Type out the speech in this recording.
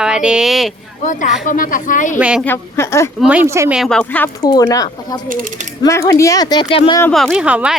วัสดี ก็จ๋าก็มากับใคร แมงครับเอ้ยไม่ใช่แมงเบาทับภูเนาะ กับทัพภู มาคนเดียวแต่จะมาบอกพี่หอมว่า